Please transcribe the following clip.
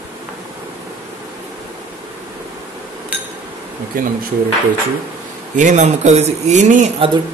Okay, നമ്മൾ sugar ഇട്ട് വെച്ചു. ഇനി അത്.